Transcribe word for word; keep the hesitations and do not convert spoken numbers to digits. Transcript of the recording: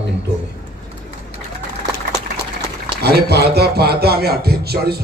मिनिटों में. आणि पाहता पाहता आम्ही अठ्ठेचाळीस.